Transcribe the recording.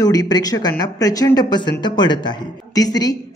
जोडी प्रेक्षकांना प्रचंड पसंत पडत आहे. तिसरी.